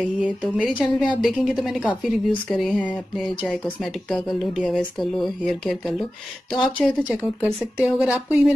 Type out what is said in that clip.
रही है। तो मेरे चैनल में आप देखेंगे तो मैंने काफ़ी रिव्यूज़ करे हैं अपने, चाहे कॉस्मेटिक का कर लो, DIYs कर लो, हेयर केयर कर लो, तो आप चाहे तो चेकआउट कर सकते हो। अगर आपको ये मेरा